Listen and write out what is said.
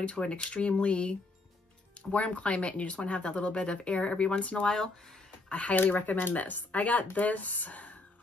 To an extremely warm climate and you just want to have that little bit of air every once in a while, I highly recommend this. I got this.